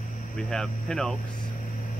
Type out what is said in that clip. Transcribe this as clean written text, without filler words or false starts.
We have pin oaks.